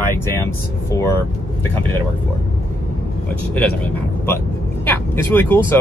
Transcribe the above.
exams for the company that I work for, which it doesn't really matter, but yeah, it's really cool. So.